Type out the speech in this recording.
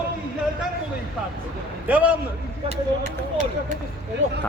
İhlalden dolayı kart. Devamlı. Dikkat.